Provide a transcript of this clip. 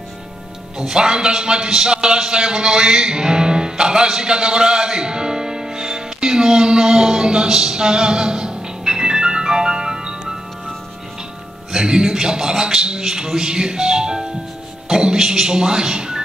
Το φάντασμα της θάλασσας τα ευνοεί, τα αλλάζει κάθε βράδυ, κοινωνώντας τα. Δεν είναι πια παράξενες τροχιές, κόμπι στο στομάχι.